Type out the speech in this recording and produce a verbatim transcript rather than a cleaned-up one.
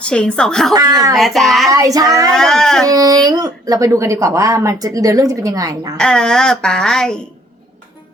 Change สองห้าหกหนึ่งนะจ๊ะ ใช่ใช่ เออ ดอกเชงเราไปดูกันดีกว่าว่ามันจะเดินเรื่องจะเป็นยังไงนะ เออ ไป